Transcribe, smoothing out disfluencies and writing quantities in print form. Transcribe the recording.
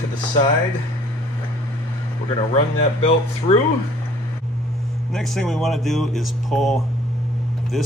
To the side, we're going to run that belt through. Next thing we want to do is pull this.